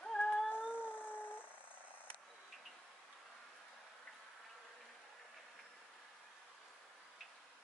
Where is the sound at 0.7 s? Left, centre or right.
Left.